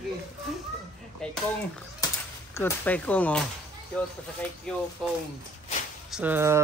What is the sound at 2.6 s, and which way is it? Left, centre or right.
Speech, centre.